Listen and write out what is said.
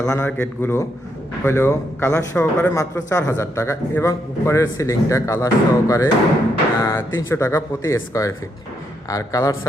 জানালার গেটগুলো হলো কালার সহকারে মাত্র 4000 টাকা এবং উপরের সিলিংটা কালার সহকারে 300 টাকা প্রতি স্কোয়ার ফিট। আর কালার।